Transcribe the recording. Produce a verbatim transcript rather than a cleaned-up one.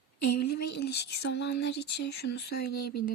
Evli ve ilişkisi olanlar için şunu söyleyebilirim.